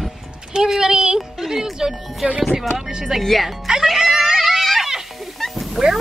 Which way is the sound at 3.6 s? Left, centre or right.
Centre.